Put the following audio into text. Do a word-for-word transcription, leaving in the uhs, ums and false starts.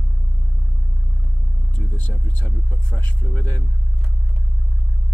We do this every time we put fresh fluid in.